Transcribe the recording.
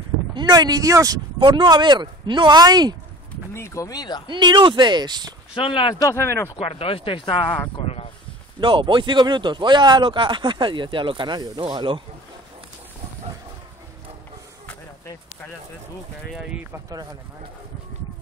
No hay ni Dios por no haber, no hay ni comida, ni luces. Son las 12 menos cuarto, este está colgado. No, voy 5 minutos, voy a lo decía a lo canario, no, a lo... Espérate, cállate tú, que hay ahí pastores alemanes.